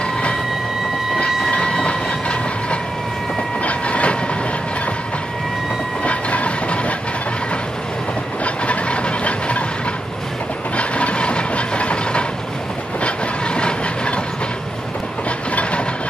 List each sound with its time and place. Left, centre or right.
1.5 s train: left
6.0 s train: left
8.6 s a sound: left
10.8 s train: left
13.6 s train: left